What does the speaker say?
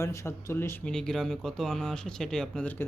47 মিলিগ্রামে কত আনা আসে সেটাই আপনাদেরকে।